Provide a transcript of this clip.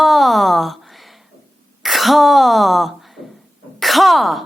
K, K.